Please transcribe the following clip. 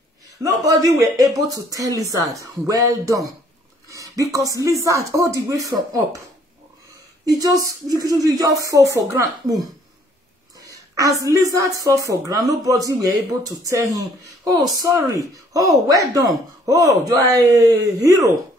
Nobody were able to tell lizard, "Well done." Because lizard, all the way from up, e just fall for ground. Boom. As lizard fall for ground, nobody were able to tell him, "Oh, sorry. Oh, well done. Oh, you are a hero."